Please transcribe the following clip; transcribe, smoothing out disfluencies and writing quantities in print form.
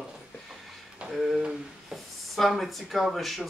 Саме цікаве, що